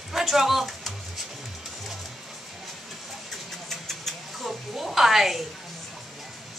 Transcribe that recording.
Come on, Trouble. Good boy.